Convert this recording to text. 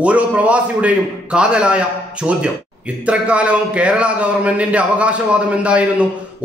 ഓരോ പ്രവാസിയുടെയും കാതലായ ചോദ്യം. ഇത്രക്കാലവും കേരള ഗവൺമെന്റിന്റെ അവകാശവാദം എന്തായിരുന്നു?